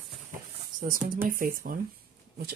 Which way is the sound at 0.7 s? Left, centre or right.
Right.